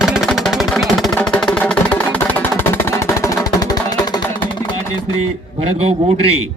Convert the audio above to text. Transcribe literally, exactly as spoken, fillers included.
मान्य श्री भरतभाऊ बोडरे.